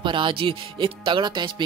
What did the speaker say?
पर आज एक तगड़ा कैश।